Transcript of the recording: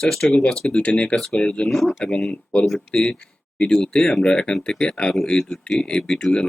চেষ্টা করবো আজকে দুইটা নিয়ে কাজ করার জন্য, এবং পরবর্তী ভিডিওতে আমরা এখান থেকে আরো এই দুটি, এই ভিডিও।